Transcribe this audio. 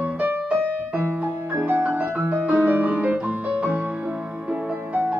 (no speech)